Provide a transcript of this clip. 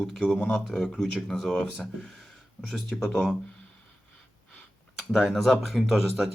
Такий лимонад, ключик називався. Ну, щось типу того. Да, і на запах він теж, кстати,